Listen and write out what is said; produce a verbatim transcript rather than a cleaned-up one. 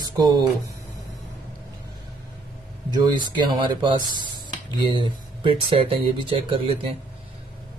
इसको जो इसके हमारे पास ये पिट सेट है ये भी चेक कर लेते हैं।